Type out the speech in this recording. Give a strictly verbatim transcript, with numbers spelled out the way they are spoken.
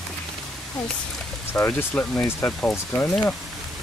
Nice. So we're just letting these tadpoles go now.